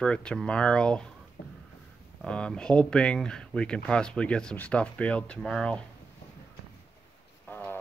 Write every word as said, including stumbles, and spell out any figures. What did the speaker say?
For tomorrow. I'm hoping we can possibly get some stuff baled tomorrow. Uh,